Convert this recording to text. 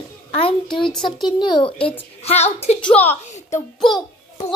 I'm doing something new. It's how to draw the Roblox.